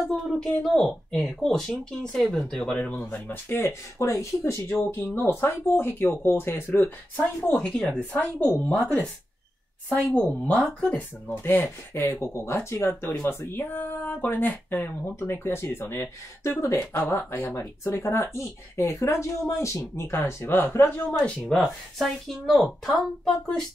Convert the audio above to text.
ゾール系の、抗真菌成分と呼ばれるものになりまして、これ、皮膚糸状菌の細胞壁を構成する細胞壁じゃなくて細胞膜です。細胞膜ですので、ここが違っております。いやー、これね、もうほんとね、悔しいですよね。ということで、あは誤り。それから、い、フラジオマイシンに関しては、フラジオマイシンは細菌のタンパク質